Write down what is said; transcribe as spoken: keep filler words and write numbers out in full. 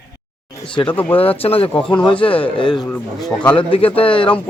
সেটা তো বোঝা যাচ্ছে না যে কখন হয়েছে। এর সকালের দিকেতে এরম।